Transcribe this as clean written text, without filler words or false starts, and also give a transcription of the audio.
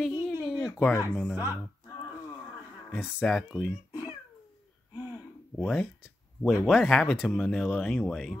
Quiet, Minilla. Exactly. What? Wait, what happened to Minilla anyway?